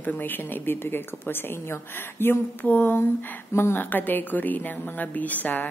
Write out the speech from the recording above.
Information na ibibigay ko po sa inyo. Yung pong mga category ng mga visa.